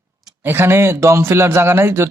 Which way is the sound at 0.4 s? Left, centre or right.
Right.